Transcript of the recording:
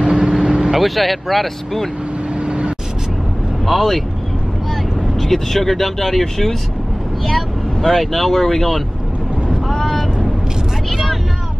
I wish I had brought a spoon. Ollie, What? Did you get the sugar dumped out of your shoes? Yep. All right, now where are we going? We don't know.